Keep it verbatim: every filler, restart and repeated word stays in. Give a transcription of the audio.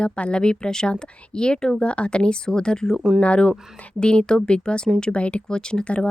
పల్లవి ప్రశాంత్, ఏ టూగా అతని సోదరులు ఉన్నారు. దీనితో బిగ్ బాస్ నుంచి బయటకు వచ్చిన తర్వాత.